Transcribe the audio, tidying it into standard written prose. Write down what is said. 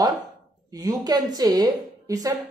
you can say it's an